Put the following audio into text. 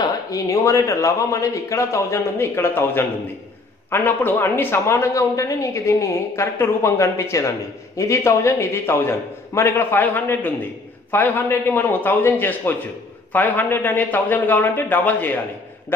ఈ న్యూమరేటర్ లవం అనేది ఇక్కడ 1000 ఉంది, ఇక్కడ 1000 ఉంది అన్నప్పుడు అన్ని సమానంగా ఉంటేనే నీకు దీన్ని కరెక్ట్ రూపం కనిపించేదండి. ఇది 1000, ఇది 1000. మరి ఇక్కడ 500 ఉంది. 500ని మనం 1000 చేసుకోవచ్చు. 500 అనేది 1000 కావాలంటే డబల్ చేయాలి.